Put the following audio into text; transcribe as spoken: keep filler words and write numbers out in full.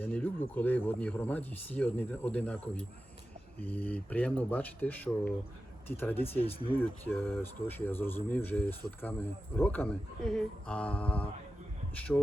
Я не люблю, коли в одній громаді всі одні, одинакові. І приємно бачити, що ті традиції існують, е, з того, що я зрозумів, вже сотками роками. Угу. А що